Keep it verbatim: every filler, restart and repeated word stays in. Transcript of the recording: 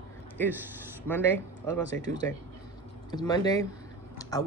It's Monday. I was about to say Tuesday. It's Monday. I